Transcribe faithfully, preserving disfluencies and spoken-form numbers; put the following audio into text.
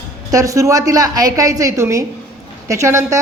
तर सुरुवातीला ऐकायचं आहे तुम्ही, त्याच्यानंतर.